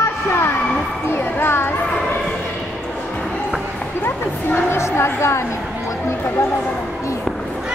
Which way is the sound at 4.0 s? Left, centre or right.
Left.